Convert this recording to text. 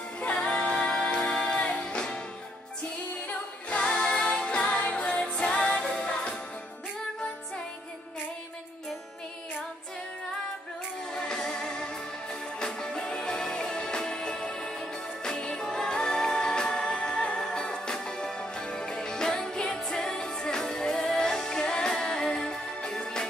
เคย ที่ดูคล้ายคล้ายว่าเธอนั้นมาเหมือนว่าใจข้างในมันยังไม่ยอมจะรับรู้ว่า อย่างนี้ อีกแล้ว แต่ยังคิดถึงเธอเหลือเกินอยู่อย่าง